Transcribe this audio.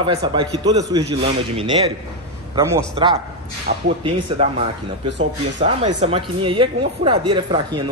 Lavar essa bike aqui toda suja de lama de minério para mostrar a potência da máquina. O pessoal pensa, ah, mas essa maquininha aí é uma furadeira fraquinha.